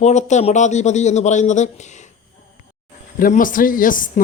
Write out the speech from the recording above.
ഇപ്പോഴത്തെ മഠാധിപതി എന്ന് പറയുന്നത് ബ്രഹ്മശ്രീ എസ്.